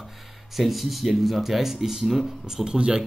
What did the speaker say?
celle-ci si elle vous intéresse, et sinon on se retrouve directement.